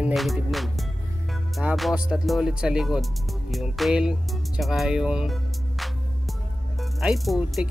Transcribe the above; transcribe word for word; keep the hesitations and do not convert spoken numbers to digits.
Negative nun. Tapos tatlo ulit sa likod. Yung tail, tsaka yung, ay putik.